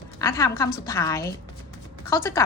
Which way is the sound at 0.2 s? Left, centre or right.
Centre.